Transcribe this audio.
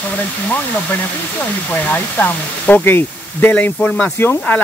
Sobre el timón y los beneficios, y pues ahí estamos. Ok, de la información a la